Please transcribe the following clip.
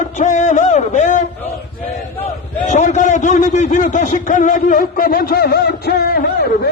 লড়ছে, লড়বে। সরকারের দুর্নীতির বিরুদ্ধে শিক্ষানুরাগী ঐক্য মঞ্চ লড়ছে, লড়বে।